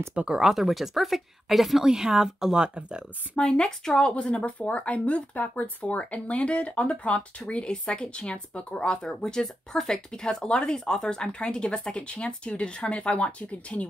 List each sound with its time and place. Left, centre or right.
0.1 s speech: right
0.4 s speech: centre
3.3 s speech: centre